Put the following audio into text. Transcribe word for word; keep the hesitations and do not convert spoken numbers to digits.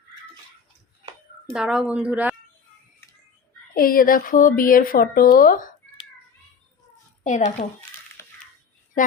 দাঁড়াও বন্ধুরা, এই যে দেখো বিয়ের ফটো, এই দেখো।